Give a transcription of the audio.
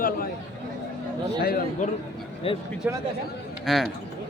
পিছনে দেখেন। হ্যাঁ।